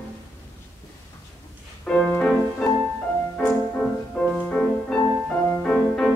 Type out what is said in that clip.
(no speech)